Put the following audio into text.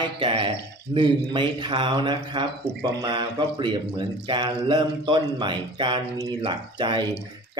แก่หนึ่งไม้เท้านะครับ อุปมาก็เปรียบเหมือนการเริ่มต้นใหม่การมีหลักใจ